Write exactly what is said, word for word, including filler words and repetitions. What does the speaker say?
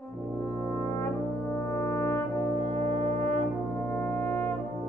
(no speech)